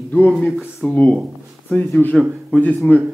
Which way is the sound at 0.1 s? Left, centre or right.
Centre.